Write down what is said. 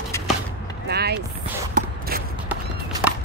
Nice.